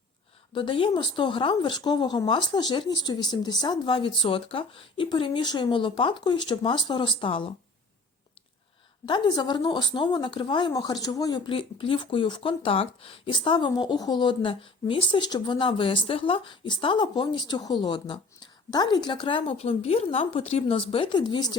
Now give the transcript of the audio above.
Додаємо 100 г вершкового масла жирністю 82% і перемішуємо лопаткою, щоб масло розтало. Далі заварну основу накриваємо харчовою плівкою в контакт і ставимо у холодне місце, щоб вона вистигла і стала повністю холодна. Далі для крему пломбір нам потрібно збити 200